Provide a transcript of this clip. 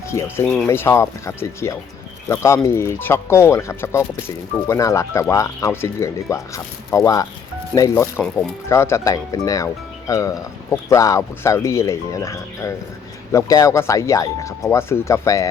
เขียวซึ่งไม่ชอบนะครับสีเขียว แล้วก็มี choco นะครับ choco ก็เป็นสีชมพูก็น่ารักแต่ว่าเอาสีเหลืองดีกว่าครับ เพราะว่าในรถของผมก็จะแต่งเป็นแนว พวก brown พวกซารี่อะไรอย่างเงี้ยนะฮะเออแล้วแก้วก็ไซส์ใหญ่นะครับ เพราะว่าซื้อกาแฟ